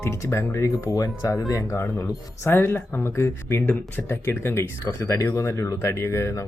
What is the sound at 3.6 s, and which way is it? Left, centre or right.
Speech, left.